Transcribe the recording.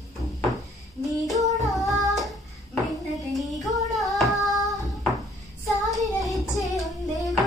ನೀಗೋಣ ಭಿನ್ನತೆ ನೀಗೋಣ, ಸಾವಿರ ಹೆಜ್ಜೆ ಒಂದೇ.